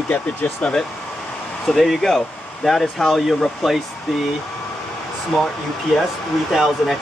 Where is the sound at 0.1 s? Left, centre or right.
Left.